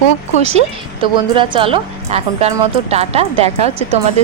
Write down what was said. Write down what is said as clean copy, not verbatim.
খুব খুশি। তো বন্ধুরা চলো এখনকার মতো টাটা, দেখা হচ্ছে তোমাদের।